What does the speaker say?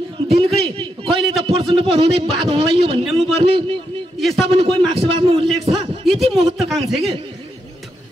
दिनकै कहिले त प्रचण्ड पठाउँदै बाद हुँदैन भन्ने पर्ने, यस्ता पनि कोही मार्क्सवादमा उल्लेख छ? यति महत्त्वाकांक्षी के।